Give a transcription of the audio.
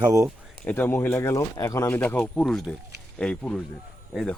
খাবো। এটা মহিলা গেল, এখন আমি দেখাবো পুরুষদের। এই পুরুষদের, এই দেখো।